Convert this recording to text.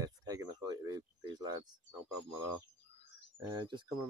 It's taking a fight of these lads, no problem at all. Just coming.